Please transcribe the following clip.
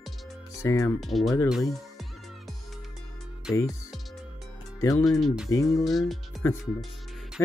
Sam Weatherly. Base. Dillon Dingler.